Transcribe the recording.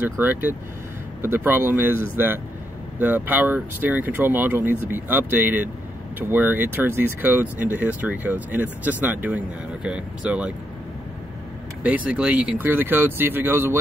Are corrected. But the problem is that the power steering control module needs to be updated to where it turns these codes into history codes, and it's just not doing that, okay? So like, basically you can clear the code, see if it goes away.